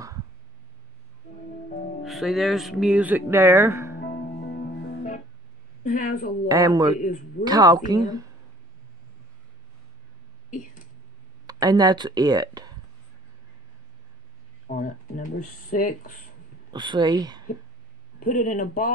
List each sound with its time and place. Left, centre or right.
2.0 s speech: centre
3.9 s music: left
5.9 s speech: left
6.5 s a woman's voice: centre
7.0 s speech: left
7.4 s a woman's voice: centre
11.4 s speech: centre
14.7 s speech: left
16.7 s a woman's voice: centre
18.2 s speech: left